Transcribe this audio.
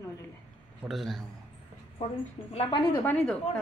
ଫଟो नहीं। बानी दो, बानी दो।